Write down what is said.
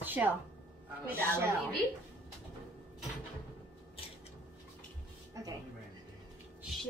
Shell. Cuidado, Shell. Bibi. Okay.